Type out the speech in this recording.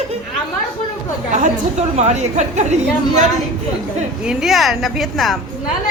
আমার কোনো প্রোডাক্ট। আচ্ছা, তোর মারি এখানকার ইন্ডিয়ানই। ইন্ডিয়ান না ভিয়েতনাম? না না।